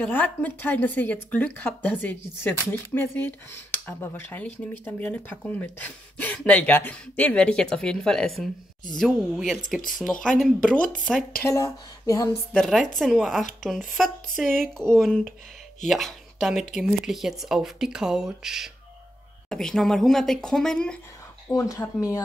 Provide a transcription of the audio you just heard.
Gerade mitteilen, dass ihr jetzt Glück habt, dass ihr das jetzt nicht mehr seht. Aber wahrscheinlich nehme ich dann wieder eine Packung mit. Na egal, den werde ich jetzt auf jeden Fall essen. So, jetzt gibt es noch einen Brotzeitteller. Wir haben es 13:48 Uhr und ja, damit gemütlich jetzt auf die Couch. Habe ich nochmal Hunger bekommen und habe mir